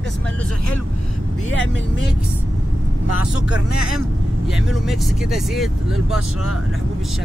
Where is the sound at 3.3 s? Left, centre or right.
Left.